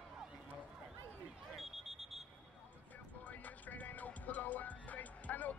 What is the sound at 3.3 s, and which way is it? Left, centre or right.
Music, left.